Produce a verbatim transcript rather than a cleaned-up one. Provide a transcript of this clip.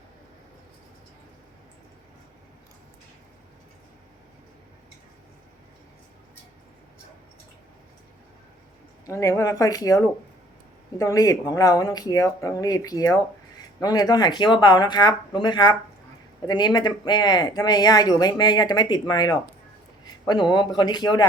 น้องเนมก็ค่อยๆเคี้ยวลูก ไม่ต้องรีบของเราไม่ต้องเคี้ยวต้องรีบเคี้ยว น้องเนมต้องหัดเคี้ยวเบาๆนะครับรู้ไหมครับแต่ตอนนี้แม่จะแม่ถ้าแม่ย่าอยู่ไม่แม่ย่าจะไม่ติดไมค์หรอก เพราะหนูเป็นคนที่เคี้ยวดัง